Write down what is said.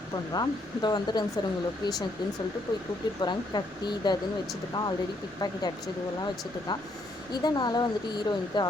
பண்ணுறான். இதோ வந்துடுறேங்க சார் உங்கள் லொக்கேஷனுக்குன்னு சொல்லிட்டு போய் கூட்டிகிட்டு போகிறாங்க. கத்தி இது அதுன்னு வச்சுட்டு இருக்கான். Already big packet அடிச்சதுவெல்லாம் வச்சுட்டு இருக்கான். இதனால் வந்துட்டு ஹீரோயினுக்கு.